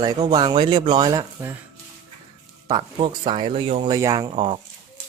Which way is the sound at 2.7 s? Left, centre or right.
Right.